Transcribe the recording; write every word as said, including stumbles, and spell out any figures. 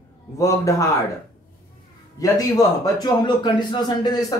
worked hard, यदि वह, बच्चों हम लोग कंडीशनल सेंटेंस इस।